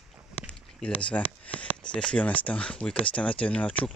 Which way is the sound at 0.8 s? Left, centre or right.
Left.